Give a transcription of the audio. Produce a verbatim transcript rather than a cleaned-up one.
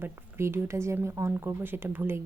But ভিডিওটা যে আমি অন করব সেটা ভুলে।